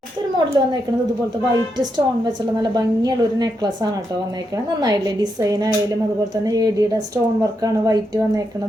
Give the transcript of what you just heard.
ഒരു മോഡൽ വന്നേക്കുന്നത് ഇതുപോലത്തെ വൈറ്റ് സ്റ്റോൺ വെച്ചുള്ള നല്ല ഭംഗിയുള്ള ഒരു നെക്ലസ് ആണ് കേട്ടോ വന്നേക്കണത്. നന്നായില്ലേ ഡിസൈൻ ആയാലും അതുപോലെ തന്നെ ഏടിയുടെ സ്റ്റോൺ വർക്കാണ് വൈറ്റ് വന്നേക്കണത്.